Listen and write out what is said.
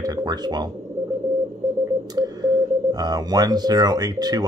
It works well. 1082